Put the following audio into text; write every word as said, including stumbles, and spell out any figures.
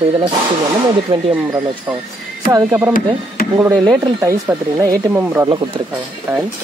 இதெல்லாம் sixteen MM, இது twenty MM ராட்னு வச்சுக்கோங்க. ஸோ அதுக்கப்புறம் வந்து உங்களுடைய லேட்டரல் டைஸ் பார்த்துட்டிங்கன்னா எயிட் எம்எம் ராடில் கொடுத்துருக்காங்க. அண்ட்.